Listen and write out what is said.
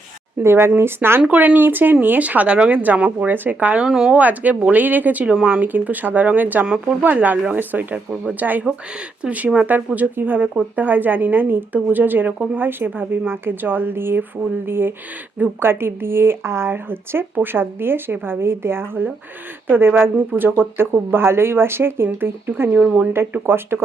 দেবাগ্নি স্নান করে নিয়েছে, নিয়ে সাদা রঙের জামা পরেছে, কারণ ও আজকে বলেই রেখেছিল মা আমি কিন্তু সাদা রঙের জামা পরবো আর লাল রঙের সোয়েটার পরবো। যাই হোক, তুলসী মাতার পুজো কীভাবে করতে হয় জানি না, নিত্য পুজো যেরকম হয় সেভাবেই মাকে জল দিয়ে, ফুল দিয়ে, ধূপকাঠি দিয়ে আর হচ্ছে প্রসাদ দিয়ে সেভাবেই দেয়া হলো। তো দেবাগ্নি পুজো করতে খুব ভালোই বাসে, কিন্তু একটুখানি ওর মনটা একটু কষ্ট।